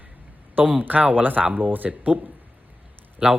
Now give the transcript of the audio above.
ต้มข้าววันละ3โลเสร็จปุ๊บ เรา